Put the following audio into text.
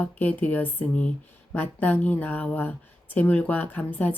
여호와께 드렸으니 마땅히 나와 제물과 감사.